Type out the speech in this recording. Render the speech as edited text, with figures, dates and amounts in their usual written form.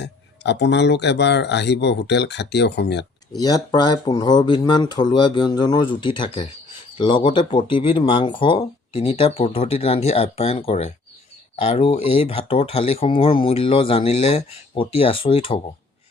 আপোনালোক এবাৰ আহিব হোটেল খাটি অসমীয়াত। ইয়াত প্ৰায় 15বিধমান থলুৱা ব্যঞ্জনৰ জুতি থাকে। লগতে প্ৰতিবিধ মাংস তিনিটা পদ্ধতিত ৰান্ধি আপ্যায়ন কৰে। আৰু এই ভাতৰ থালিসমূহৰ মূল্য জানিলে অতি আচৰিত হ'ব।